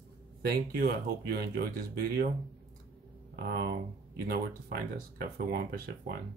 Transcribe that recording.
Thank you. I hope you enjoyed this video. You know where to find us, Cafe One by Chef Juan.